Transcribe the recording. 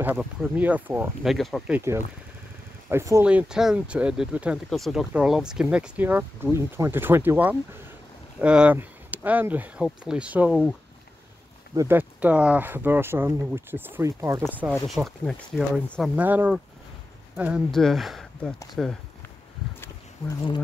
Have a premiere for Megashock again. I fully intend to edit The Tentacles of Dr. Orlovsky next year, in 2021, and hopefully show the beta version, which is free part of Cybershoke next year in some manner, and that well,